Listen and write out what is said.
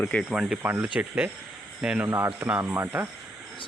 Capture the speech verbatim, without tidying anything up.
దొరికేటువంటి పండ్ల చెట్లే నేను నాటుతున్నాను అనమాట.